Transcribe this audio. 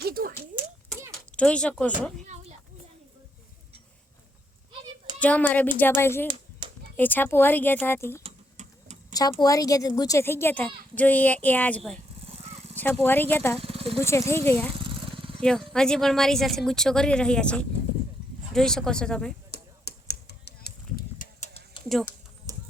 જોઈ શકો છો. જો અમારા બીજા ભાઈ છે, એ છાપુ હારી ગયા હતા, છાપુ હારી ગયા હતા, ગુચ્છે થઈ ગયા હતા. જો એ આજ ભાઈ છાપુ હારી ગયા હતા, એ ગુચ્છે થઈ ગયા. જો હજી પણ મારી સાથે ગુચ્છો કરી રહ્યા છે, જોઈ શકો છો તમે. જો.